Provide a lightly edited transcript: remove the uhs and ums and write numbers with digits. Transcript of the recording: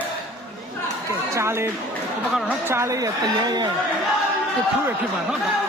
ကဲကြားလေးဟိုဘက်ကတော့နော်ကြားလေးရဲ့တရေရဲ့ကိုဖူးရဖြစ်ပါနော်။